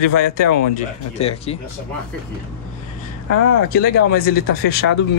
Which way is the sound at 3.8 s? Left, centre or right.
Left.